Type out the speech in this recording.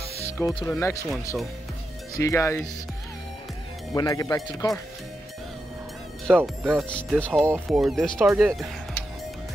Let's go to the next one. So see you guys when I get back to the car. So that's this haul for this Target.